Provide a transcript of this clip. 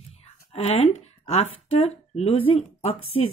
And after losing oxygen.